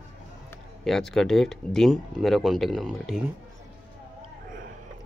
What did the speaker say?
ये आज का डेट, दिन, मेरा कॉन्टैक्ट नंबर, ठीक है।